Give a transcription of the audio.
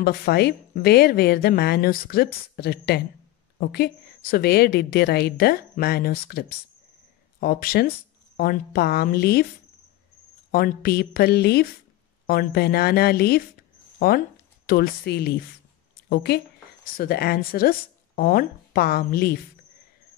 Number 5, where were the manuscripts written? Okay, so where did they write the manuscripts? Options: on palm leaf, on peepal leaf, on banana leaf, on tulsi leaf. Okay, so the answer is on palm leaf.